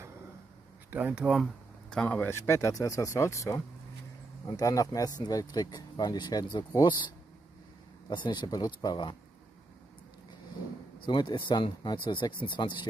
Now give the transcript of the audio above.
Steinturm kam aber erst später, zuerst das Holzturm. Und dann nach dem Ersten Weltkrieg waren die Schäden so groß, dass er nicht mehr benutzbar war. Somit ist dann 1926 die